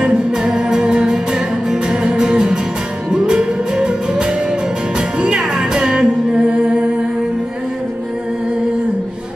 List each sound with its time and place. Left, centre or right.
0.0 s music: centre